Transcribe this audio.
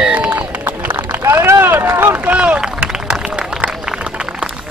¡Ladrón! ¡Turco!